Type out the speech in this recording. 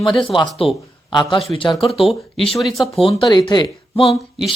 मध्येच वाजतो. आकाश विचार करतो, ईश्वरीचा फोन तर येथे, मग.